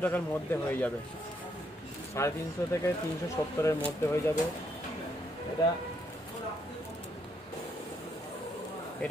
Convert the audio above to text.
টাকার মধ্যে হয়ে যাবে, 350 থেকে 370-এর মধ্যে হয়ে যাবে। এটা।